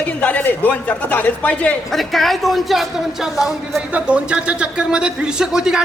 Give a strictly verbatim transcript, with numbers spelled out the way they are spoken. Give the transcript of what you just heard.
लगीन झालेले, दोन चार तर झालेच पाहिजे. अरे काय दोन चार दोन चार लावून दिलं इथं? दोन चारच्या चक्कर मध्ये दीडशे कोटी.